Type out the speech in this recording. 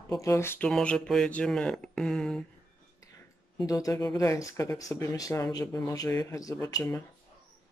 Po prostu może pojedziemy do tego Gdańska, tak sobie myślałam, żeby może jechać, zobaczymy.